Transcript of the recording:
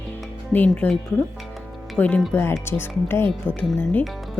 దీంట్లో ఇప్పుడు పొలింపు యాడ్ చేసుకుంటే అయిపోతుందండి.